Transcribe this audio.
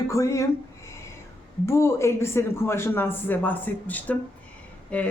Koyayım. Bu elbisenin kumaşından size bahsetmiştim.